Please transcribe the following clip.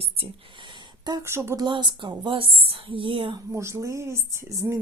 Так що, будь ласка, у вас є можливість змінити.